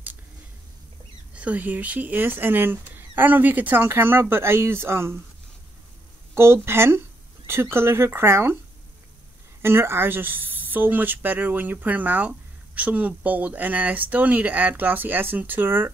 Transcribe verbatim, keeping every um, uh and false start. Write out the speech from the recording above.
So here she is, and then I don't know if you could tell on camera, but I use um gold pen to color her crown, and her eyes are so much better when you print them out. So more bold, and I still need to add glossy essence to her.